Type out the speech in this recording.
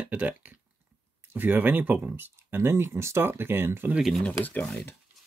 A deck if you have any problems, and then you can start again from the beginning of this guide.